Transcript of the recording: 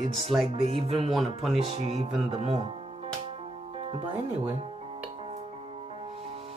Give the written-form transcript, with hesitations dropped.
It's like they even want to punish you even the more. But anyway.